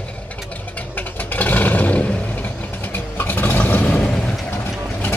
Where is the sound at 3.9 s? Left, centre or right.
Left.